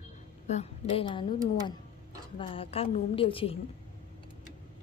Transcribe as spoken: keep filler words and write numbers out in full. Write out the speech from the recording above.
Vâng, đây là nút nguồn và các núm điều chỉnh.